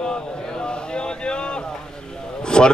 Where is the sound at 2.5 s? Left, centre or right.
Left.